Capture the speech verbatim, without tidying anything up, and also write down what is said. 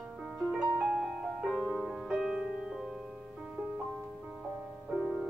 (no speech)